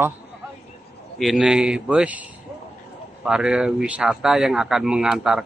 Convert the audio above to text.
Ini bus pariwisata yang akan mengantar.